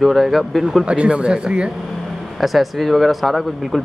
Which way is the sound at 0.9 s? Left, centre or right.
Right.